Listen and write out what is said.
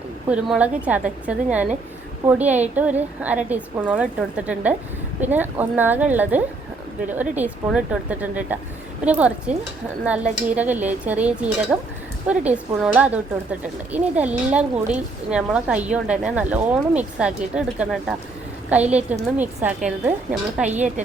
കുരുമുളക് ചതച്ചത് ഞാൻ പൊടിയായിട്ട് ഒരു അര ടീസ്പൂണോളം ഇട്ട് കൊടുത്തിട്ടുണ്ട്. പിന്നെ ഒന്നാകെ ഉള്ളത് പിന്നെ ഒരു ടീസ്പൂൺ ഇട്ട് കൊടുത്തിട്ടുണ്ട് കേട്ടോ. പിന്നെ കുറച്ച് നല്ല ജീരകമില്ലേ, ചെറിയ ജീരകം ഒരു ടീസ്പൂണോളം അതും ഇട്ട് കൊടുത്തിട്ടുണ്ട്. ഇനി ഇതെല്ലാം കൂടി നമ്മളെ കൈ കൊണ്ട് തന്നെ നല്ലോണം മിക്സ് ആക്കിയിട്ട് എടുക്കണം കേട്ടോ. കയ്യിലേറ്റൊന്നും മിക്സ് ആക്കരുത്, നമ്മൾ കയ്യേറ്റ്.